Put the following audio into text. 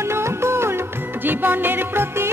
অনুকূল জীবনের প্রতি।